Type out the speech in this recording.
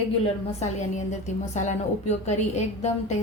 Regular મસાલાની અંદરથી મસાલાનો ઉપયોગ કરી એકદમ.